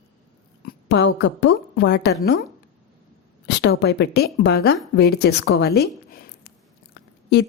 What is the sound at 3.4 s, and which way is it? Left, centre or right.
A woman's voice, left.